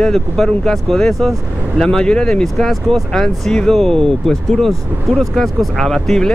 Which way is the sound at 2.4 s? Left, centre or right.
Centre.